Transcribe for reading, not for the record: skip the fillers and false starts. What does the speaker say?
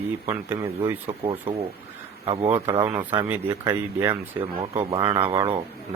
એ પણ તમે જોઈ શકો છો. આ બોળ તળાવનો સામે દેખાય ડેમ છે મોટો બારણાવાળો.